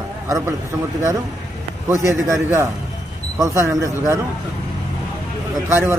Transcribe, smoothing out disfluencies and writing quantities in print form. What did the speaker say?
అరపల్లి కృష్ణమూర్తి గారు, కోశాధికారిగా కొలసాని వెంకటేశ్వర గారు, కార్యవర్గ.